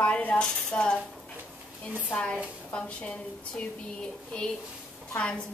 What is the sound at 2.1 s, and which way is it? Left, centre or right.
Speech, centre.